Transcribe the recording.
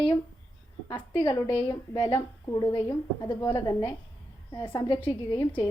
അസ്ഥികളുടെയും ബലം കൂടുകയും അതുപോലെ തന്നെ സംരക്ഷിക്കുകയും ചെയ്യുന്നു.